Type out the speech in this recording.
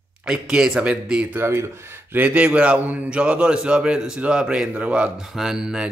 E Chiesa per detto, capito? Retegui era un giocatore, si doveva prendere, guarda. Mannaggia.